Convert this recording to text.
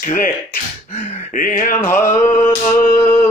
Skräck i en hög.